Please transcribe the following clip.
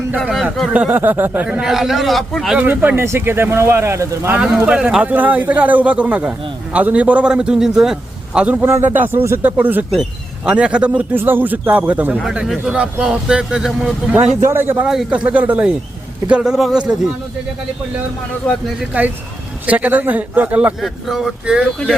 करू. त्यांनी आल्यावर आपण अजूनही पडण्याची शक्यता आहे म्हणून वारं आलं तर मग अजून उभा करणार. अजून हा इथं गाड्या उभा करू नका अजून. हे बरोबर आहे मिथुनजींचं. अजून पुन्हा ढासळू शकते, पडू शकते आणि एखादा मृत्यू सुद्धा होऊ शकतो अपघातामध्ये. मिथून आप्पा होते, त्याच्यामुळे तुम्हाला नाही, जड आहे की बघा हे कसलं गर्डल आहे. हे गर्डल बघा कसलं ती. माणूस त्याच्या खाली पडल्यावर माणूस वाचण्याची काहीच शक्यताच नाही, डोक्याला लागते. लेकरं होते.